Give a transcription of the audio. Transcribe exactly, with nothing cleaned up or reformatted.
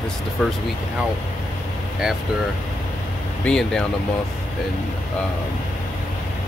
This is the first week out after being down a month, and um,